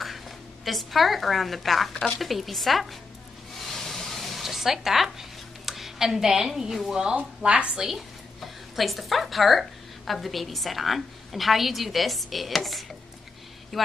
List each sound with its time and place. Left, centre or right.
0.7 s a woman's voice: centre
3.5 s a sound: centre
5.7 s speech: centre
6.9 s a woman's voice: centre
7.2 s speech: right
7.7 s a woman's voice: centre
8.4 s a woman's voice: centre